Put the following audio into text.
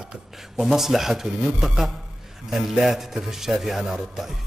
ومصلحة المنطقة أن لا تتفشى فيها نار الطائفية.